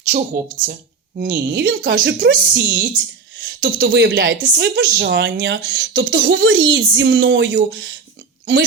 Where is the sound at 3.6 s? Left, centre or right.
Right.